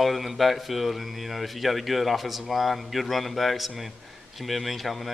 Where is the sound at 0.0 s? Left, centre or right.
Centre.